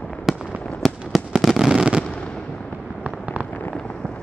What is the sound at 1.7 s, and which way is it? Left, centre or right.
Fireworks, centre.